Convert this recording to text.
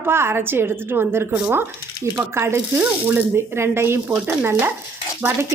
அரைச்சி எடுத்துகிட்டு வந்திருக்கிடுவோம். இப்போ கடுகு உளுந்து ரெண்டையும் போட்டு நல்லா வதக்கி.